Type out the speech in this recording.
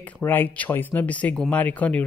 Right choice, no be say go marry come dey.